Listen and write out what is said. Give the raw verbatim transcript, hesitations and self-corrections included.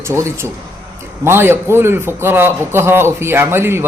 ചോദിച്ചു, മാ യഖൂലുൽ ഫുഖറ ഫുഖഹാ ഫി അമലിൽ.